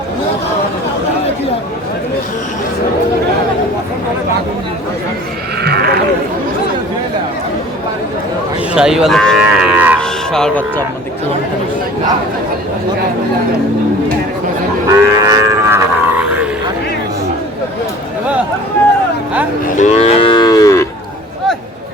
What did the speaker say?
শাহিওয়াল ষাঁড় বাচ্চা আমরা দেখছিলাম এখানে।